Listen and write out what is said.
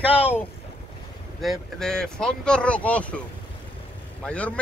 Pescado de fondo rocoso, mayormente.